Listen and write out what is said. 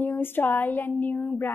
New style and new brand.